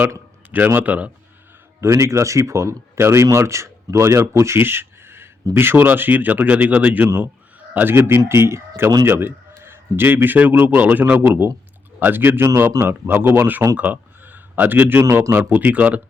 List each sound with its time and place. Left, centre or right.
0.5 s a man's voice: right
1.8 s a man's voice: right
13.7 s a sound: right
15.1 s a man's voice: right